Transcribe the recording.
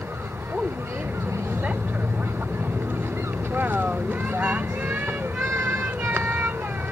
Oh, you made it to the center. Wow. Wow, you're fast.